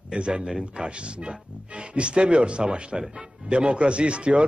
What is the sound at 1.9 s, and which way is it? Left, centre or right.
A man's voice, right.